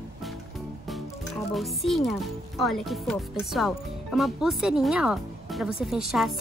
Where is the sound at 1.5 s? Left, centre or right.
Centre.